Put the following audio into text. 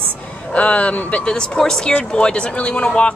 But this poor scared boy doesn't really want to walk.